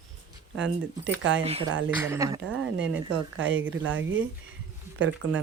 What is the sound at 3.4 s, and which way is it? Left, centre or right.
Speech, right.